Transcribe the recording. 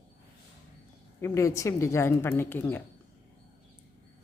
இப்படி வச்சு இப்படி ஜாயின் பண்ணிக்கிங்க.